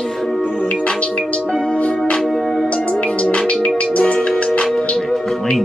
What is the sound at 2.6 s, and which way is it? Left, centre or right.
Music, left.